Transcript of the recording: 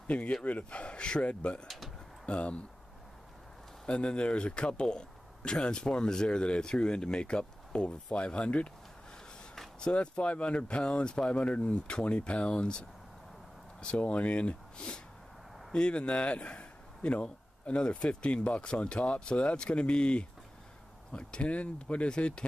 Even get rid of shred, but and then there's a couple transformers there that I threw in to make up over 500. So that's 500 pounds, 520 pounds. So I mean, even that, you know, another 15 bucks on top. So that's going to be like 10, what did I say,